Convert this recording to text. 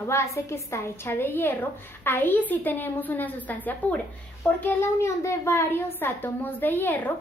Base que está hecha de hierro, ahí sí tenemos una sustancia pura, porque es la unión de varios átomos de hierro.